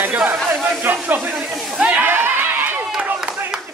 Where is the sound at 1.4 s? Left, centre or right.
Centre.